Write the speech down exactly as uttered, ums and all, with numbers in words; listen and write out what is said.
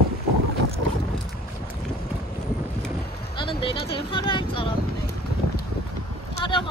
나는 내가 제일 화려할 줄 알았는데. 화려한.